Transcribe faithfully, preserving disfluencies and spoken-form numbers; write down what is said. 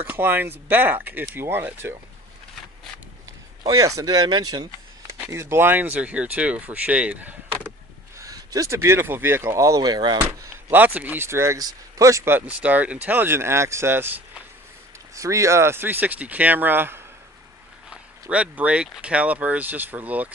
Reclines back if you want it to. Oh yes, and did I mention these blinds are here too for shade. Just a beautiful vehicle all the way around. Lots of Easter eggs, push button start, intelligent access, three, uh, three sixty camera, red brake calipers just for looks.